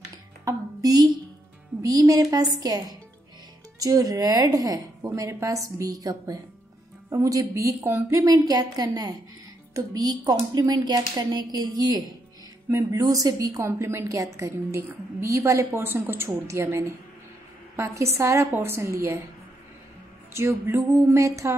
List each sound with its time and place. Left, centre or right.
0.5 s a sound: right
1.8 s a woman's voice: right
5.0 s music: right
5.4 s a woman's voice: right
12.6 s a woman's voice: right
13.7 s music: right
14.8 s a woman's voice: right
15.2 s music: right
15.8 s a woman's voice: right
17.7 s music: right
18.5 s a woman's voice: right
20.3 s music: right